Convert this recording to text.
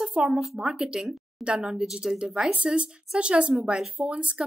A form of marketing done on digital devices such as mobile phones,